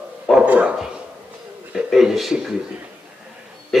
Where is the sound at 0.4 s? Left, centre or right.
Centre.